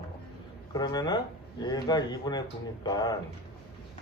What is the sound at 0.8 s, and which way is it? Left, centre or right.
Speech, centre.